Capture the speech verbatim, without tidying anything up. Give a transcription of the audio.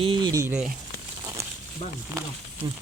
ดีเลย บ้างพี่น้อง